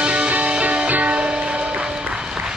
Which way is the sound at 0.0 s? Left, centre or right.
Right.